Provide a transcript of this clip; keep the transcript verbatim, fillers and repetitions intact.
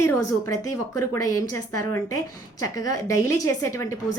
రోజు ప్రతి ఒక్కరు కూడా ఏం చేస్తారు అంటే చక్కగా డైలీ చేసేటువంటి పూజ.